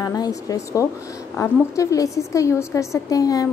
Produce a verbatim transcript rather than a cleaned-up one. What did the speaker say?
बनाना इस ड्रेस को। आप मुख्तलिफ लेसेस का यूज़ कर सकते हैं।